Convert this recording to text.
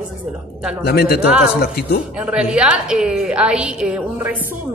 Es el hospital. La mente, en todo caso, la actitud. En realidad hay un resumen.